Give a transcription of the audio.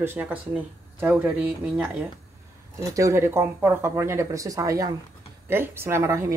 Terusnya ke sini, jauh dari minyak ya. Jauh dari kompor, kompornya udah bersih sayang. Oke, bismillahirrahmanirrahim.